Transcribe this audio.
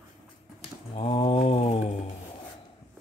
Wow.